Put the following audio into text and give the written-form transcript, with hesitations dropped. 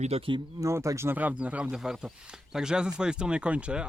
Widoki, no także naprawdę, naprawdę warto. Także ja ze swojej strony kończę.